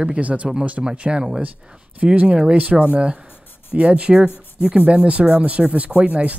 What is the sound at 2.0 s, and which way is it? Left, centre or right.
Speech, right.